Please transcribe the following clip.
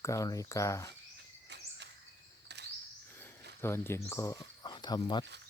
9 นาฬิกา ตอนเย็นก็ทำวัด